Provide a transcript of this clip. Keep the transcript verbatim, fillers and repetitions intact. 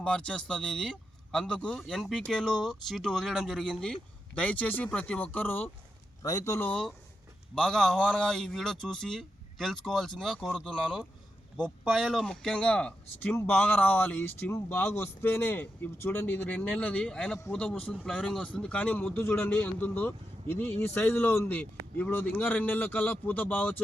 మార్చేస్తుంది ఇది. అందుకు ఎన్పికేలు షీటు వదిలేయడం జరిగింది. దయచేసి ప్రతి ఒక్కరూ రైతులు బాగా ఆహ్వానంగా ఈ వీడియో చూసి తెలుసుకోవాల్సిందిగా కోరుతున్నాను. బొప్పాయిలో ముఖ్యంగా స్టిమ్ బాగా రావాలి. ఈ స్టిమ్ బాగా వస్తేనే, ఇప్పుడు చూడండి, ఇది రెండు నెలలది అయినా పూత వస్తుంది, ఫ్లవరింగ్ వస్తుంది. కానీ ముద్దు చూడండి ఎంత ఉందో, ఇది ఈ సైజులో ఉంది. ఇప్పుడు ఇంకా రెండు నెలల కల్లా పూత బాగా వచ్చే.